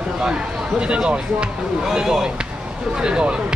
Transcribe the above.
来，150，150，150。